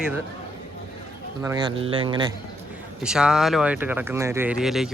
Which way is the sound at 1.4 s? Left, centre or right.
Centre.